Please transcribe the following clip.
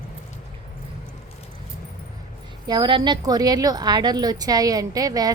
ఎవరన్నా కొరియర్లు ఆర్డర్లు వచ్చాయి అంటే.